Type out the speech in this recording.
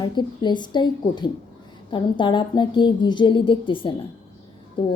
Market প্লেসটাই কঠিন, কারণ তারা আপনাকে ভিজুয়ালি দেখতেছে না। তো।